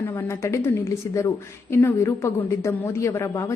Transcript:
ತಡೆದು ನಿಲ್ಲಿಸಿದರು. ಇನ್ನು ವಿರೂಪಗೊಂಡಿದ್ದ ಮೋದಿಯವರ.